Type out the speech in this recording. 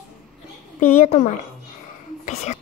Pidió tomar. Pidió.